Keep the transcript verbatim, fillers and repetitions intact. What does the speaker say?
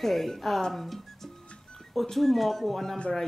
Okay, um, otu Ụmụọkpụ Anambra.